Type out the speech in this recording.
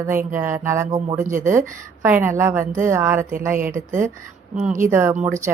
தான் எங்கள் நலங்கும் முடிஞ்சுது. ஃபைனலாக வந்து ஆரத்தியெல்லாம் எடுத்து இதை முடிச்ச.